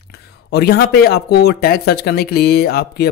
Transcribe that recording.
और यहाँ पे आपको टैग सर्च करने के लिए आपकी